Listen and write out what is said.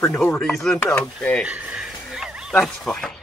For no reason? Okay. That's fine.